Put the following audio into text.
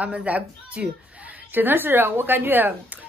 们再聚，真的是我感觉。